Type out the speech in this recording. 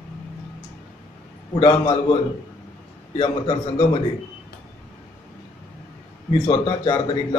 कुडाळ मालवण या मतदारसंघामध्ये मी स्वतः 4 तारीखला.